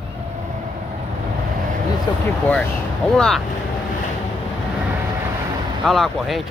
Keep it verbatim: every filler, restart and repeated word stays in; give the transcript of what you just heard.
Isso é o que importa. Vamos lá. Olha lá a corrente.